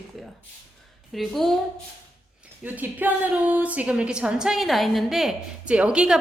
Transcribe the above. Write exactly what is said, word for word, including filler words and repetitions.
있고요. 그리고 요 뒤편으로 지금 이렇게 전창이 나 있는데 이제 여기가.